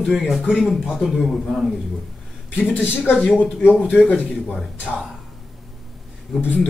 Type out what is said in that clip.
도형이야. 그림은 봤던 도형으로 변하는 거지. B부터 C까지 요거부터 여기까지 길이 구하래. 자, 이거 무슨